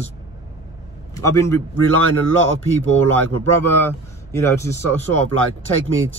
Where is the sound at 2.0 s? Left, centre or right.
Right.